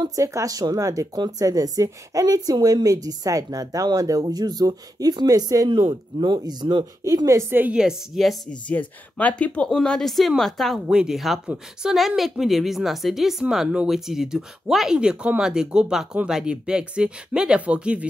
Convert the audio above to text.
Take action now, dey come tell dem say anything wey May decide, na that one dem go use o. If May say no, no is no. If May say yes, yes is yes. My people, una dey see matter wey dey happen. So na im make me dey reason am say this man know wetin e dey do. Why e dey come out, dey go back, come back, dey beg say make dem forgive.